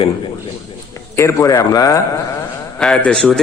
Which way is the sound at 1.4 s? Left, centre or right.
Left.